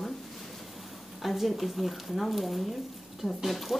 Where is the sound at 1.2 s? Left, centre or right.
Centre.